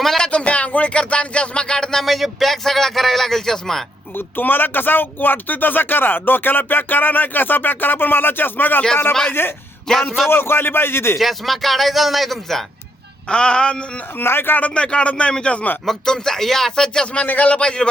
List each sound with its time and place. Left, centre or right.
0.3 s speech: left
2.0 s speech: centre
4.1 s a man's voice: left
9.9 s speech: centre
10.2 s a man's voice: left
11.2 s speech: centre
13.2 s a man's voice: centre
14.2 s a man's voice: left
14.6 s a man's voice: left
17.2 s a man's voice: left